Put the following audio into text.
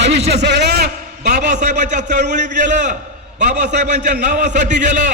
आयुष्य सगळं बाबासाहेबांच्या चळवळीत गेलं, बाबासाहेबांच्या नावासाठी गेलं.